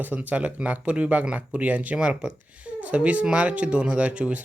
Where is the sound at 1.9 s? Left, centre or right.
Centre.